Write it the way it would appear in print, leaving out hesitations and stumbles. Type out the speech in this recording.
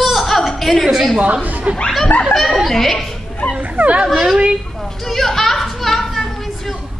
Full of energy. The public? Is that Louie? Do you have to have them with you?